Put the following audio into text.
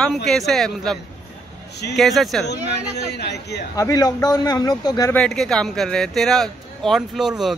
काम कैसे है, मतलब कैसा चल? अभी लॉकडाउन में हम लोग तो घर बैठ के काम कर रहे हैं, तेरा on floor work.